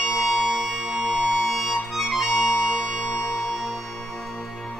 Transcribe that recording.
(no speech)